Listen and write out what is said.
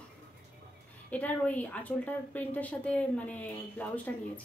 এটার ওই আঁচলটার প্রিন্টের সাথে মানে ব্লাউজটা নিয়েছি।